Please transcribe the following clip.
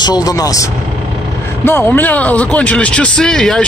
Шел до нас. Но у меня закончились часы, я